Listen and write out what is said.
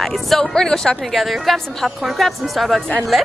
So we're gonna go shopping together, grab some popcorn, grab some Starbucks, and let's